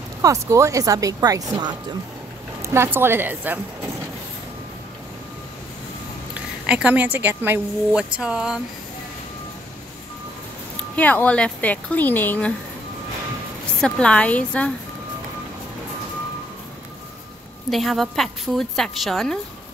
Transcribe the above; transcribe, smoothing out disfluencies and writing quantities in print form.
Costco is a big PriceSmart. That's all it is. I come here to get my water. Here all left their cleaning supplies. They have a pet food section.